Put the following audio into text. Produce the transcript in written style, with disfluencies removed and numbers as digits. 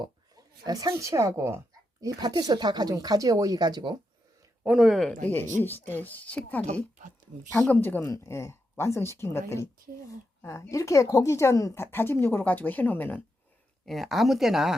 상치하고 이 밭에서 다 가지고 가지 오이 가지고 오늘 이 식탁이 방금 지금 완성시킨 것들이 이렇게 고기전 다짐육으로 가지고 해놓으면은 아무 때나.